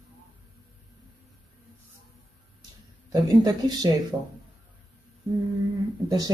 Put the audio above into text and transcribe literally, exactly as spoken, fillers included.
طيب أنت كيف شايفه؟ مم، أنت شايف.